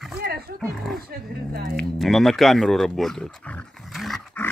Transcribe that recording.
Лера, что ты уши отгрызаешь? Она на камеру работает.